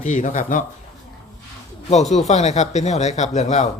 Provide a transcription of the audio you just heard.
ที่เนาะครับเนาะ เว้าสู่ฟังหนะครับเป็นแนวไหนครับเรื่องเล่า